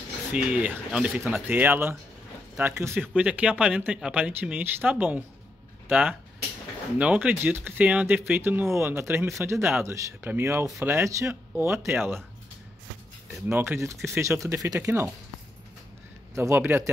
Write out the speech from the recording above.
Se é um defeito na tela, tá? Aqui o circuito aqui aparentemente está bom, tá? Não acredito que tenha defeito na transmissão de dados. Para mim é o flash ou a tela. Não acredito que seja outro defeito aqui não. Então vou abrir a tela.